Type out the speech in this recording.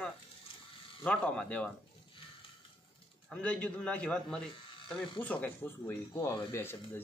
નોટોમાં દેવાનું. સમજાઈ ગયું તમને આખી વાત મારી? તમે પૂછો કંઈક પૂછવું હોય કહો હવે બે શબ્દ.